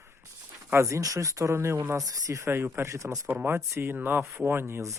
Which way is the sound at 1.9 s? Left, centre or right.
Right.